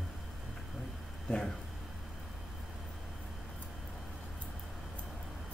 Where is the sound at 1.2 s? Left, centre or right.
Centre.